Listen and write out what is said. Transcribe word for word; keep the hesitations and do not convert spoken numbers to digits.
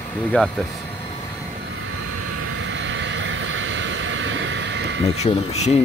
We got this. Make sure the machine